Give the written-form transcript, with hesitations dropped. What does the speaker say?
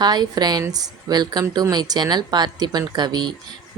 Hi friends, welcome to my channel Parthiban Kavi.